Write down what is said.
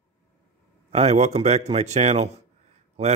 Hi, welcome back to my channel. Last